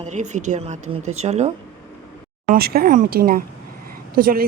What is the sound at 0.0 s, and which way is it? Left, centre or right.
Speech, right.